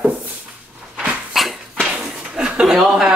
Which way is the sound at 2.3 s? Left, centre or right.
Centre.